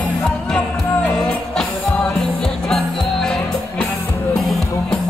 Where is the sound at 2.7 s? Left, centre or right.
Centre.